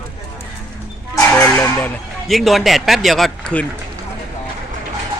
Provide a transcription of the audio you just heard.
โดนลมโดนอะไรยิ่งโดนแดดแป๊บเดียวก็คืน